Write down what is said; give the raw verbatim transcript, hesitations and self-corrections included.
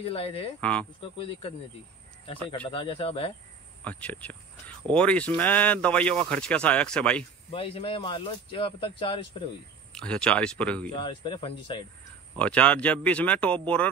लाए थे। हाँ, उसका कोई दिक्कत नहीं थी, ऐसे ही खड़ा था जैसा अब है। अच्छा अच्छा। और इसमें दवाइयों का खर्च कैसा आया अक्षय भाई? भाई इसमें मान लो अब तक चार स्प्रे हुई। अच्छा, चार स्प्रे हुई। चार स्प्रे फंजीसाइड। और चार जब भी इसमें टॉप बोरर।